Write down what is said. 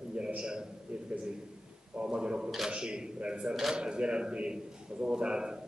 Ingyenesen étkezik a magyar oktatási rendszerben. Ez jelenti az óvodát,